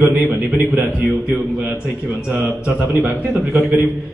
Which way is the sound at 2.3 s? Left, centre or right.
Right.